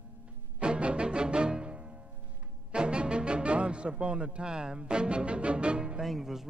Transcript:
Once upon a time, things was